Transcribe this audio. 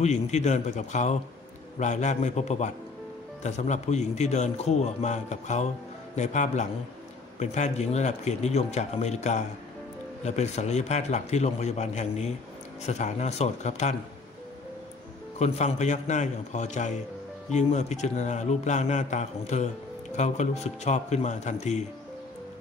ผู้หญิงที่เดินไปกับเขา รายแรกไม่พบประวัติ แต่สำหรับผู้หญิงที่เดินคู่ออกมากับเขาในภาพหลัง เป็นแพทย์หญิงระดับเกียรตินิยมจากอเมริกา และเป็นศัลยแพทย์หลักที่โรงพยาบาลแห่งนี้ สถานะโสดครับท่าน คนฟังพยักหน้าอย่างพอใจ ยิ่งเมื่อพิจารณารูปร่างหน้าตาของเธอ เขาก็รู้สึกชอบขึ้นมาทันที